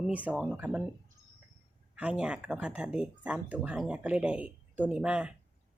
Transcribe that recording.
มีสองเนาะค่ะมัน หายากเนาะค่ะถ้าเลขสามตัวหายากก็เลยได้ตัวนี้มา